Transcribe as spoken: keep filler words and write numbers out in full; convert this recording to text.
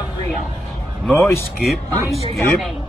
Real. No skip, no skip.